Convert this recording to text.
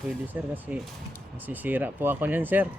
Pwede, sir, kasi masisira po ako niyan, sir.